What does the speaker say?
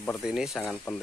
Seperti ini sangat penting.